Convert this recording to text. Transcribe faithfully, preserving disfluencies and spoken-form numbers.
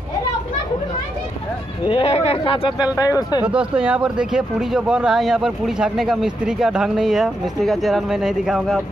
तो दोस्तों यहाँ पर देखिए पूरी जो बन रहा है, यहाँ पर पूरी छाकने का मिस्त्री का ढंग नहीं है, मिस्त्री का चेहरा मैं नहीं दिखाऊंगा।